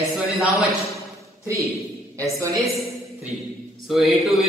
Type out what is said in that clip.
S1 is how much? 3. S1 is 3. So A2 will